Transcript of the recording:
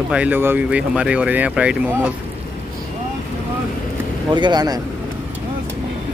भाई लोग अभी भाई हमारे हो रहे हैं फ्राइड मोमोज। और क्या खाना है?